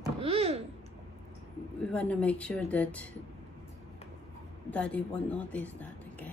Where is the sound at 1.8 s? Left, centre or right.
Centre.